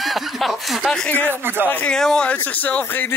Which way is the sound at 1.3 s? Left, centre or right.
Right.